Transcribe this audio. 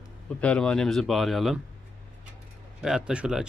Bu pervanemizi bağlayalım. Veyahut da şöyle.